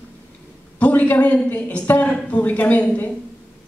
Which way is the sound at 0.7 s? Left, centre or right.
Left.